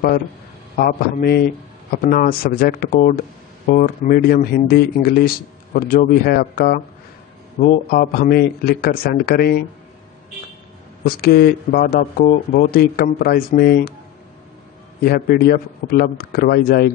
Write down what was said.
पर आप हमें अपना सब्जेक्ट कोड और मीडियम हिंदी, इंग्लिश और जो भी है आपका, वो आप हमें लिखकर सेंड करें। उसके बाद आपको बहुत ही कम प्राइस में यह PDF उपलब्ध करवाई जाएगी।